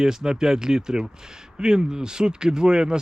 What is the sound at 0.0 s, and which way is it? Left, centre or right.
A man's voice, centre.